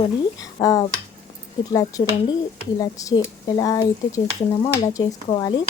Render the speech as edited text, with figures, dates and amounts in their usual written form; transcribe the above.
ఇట్లా చూడండి, ఇలా ఎలా అయితే చేస్తున్నామో అలా చేసుకోవాలి.